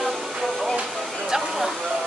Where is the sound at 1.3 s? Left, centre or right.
Centre.